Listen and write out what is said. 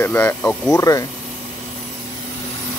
Le ocurre.